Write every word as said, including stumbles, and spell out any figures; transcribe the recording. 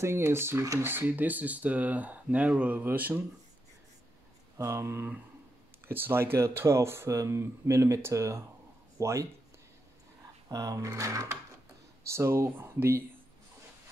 Thing is, you can see this is the narrow version. Um, it's like a twelve um, millimeter wide. Um, so the